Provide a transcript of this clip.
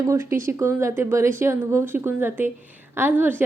गोष्टी शिकवून जाते, बरेचसे अनुभव शिकून जाते. आज वर्षा.